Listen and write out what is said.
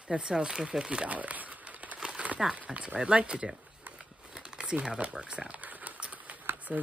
That sells for $50. That's what I'd like to do. See how that works out. So